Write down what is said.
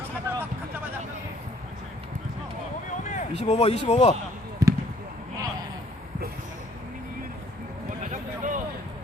25번, 25번.